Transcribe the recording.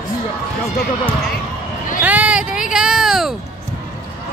Go, go, go, go. Hey, there you go.